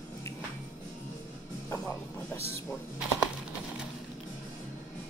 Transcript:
I'm not looking my best this morning.